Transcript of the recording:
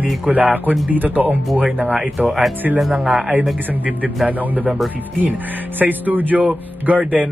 Pelikula, kundi totoong buhay na nga ito at sila na nga ay nag-isang dibdib na noong November 15 sa Studio Garden.